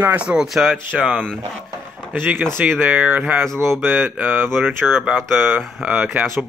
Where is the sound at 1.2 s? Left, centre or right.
Centre.